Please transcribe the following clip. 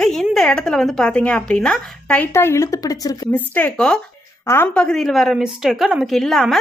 இந்த இடத்துல வந்து பார்த்தீங்க அப்படின்னா டைட்டாக இழுத்து பிடிச்சிருக்கு மிஸ்டேக்கோ ஆம் பகுதியில் வர மிஸ்டேக்கோ நமக்கு இல்லாமல்.